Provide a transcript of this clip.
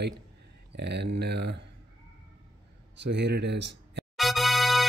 Right? And so here it is.